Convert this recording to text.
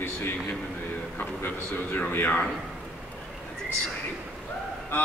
Seeing him in a couple of episodes early on. That's exciting.